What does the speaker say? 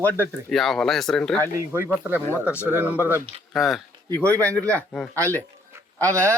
ಒಡ್ಡೈತ್ರಿ. ಯಾವ ಹೊಲ ಹೆಸರೇನ್ರಿ? ಅಲ್ಲಿ ಈಗ ಹೋಗಿ ಬರ್ತಲ್ಲ 36 ಸರ್ವೆ ನಂಬರ್ದಾಗ. ಈಗ ಹೋಗಿ ಬಂದಿರ್ಲ ಅಲ್ಲಿ ಅದ.